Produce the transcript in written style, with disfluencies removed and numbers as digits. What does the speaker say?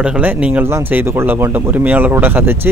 நீங்கள் தான் செய்து கொள்ள வேண்டும். உரிமையாளரோட கதைச்சு.